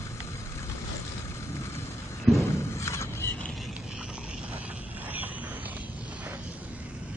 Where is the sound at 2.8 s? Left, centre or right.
Left.